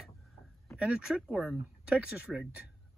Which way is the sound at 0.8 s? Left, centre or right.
Centre.